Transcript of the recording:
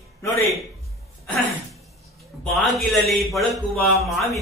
ನೋಡಿ, ಬಾಗಿಲಲ್ಲಿ ಬಳಕುವ ಮಾವಿನ.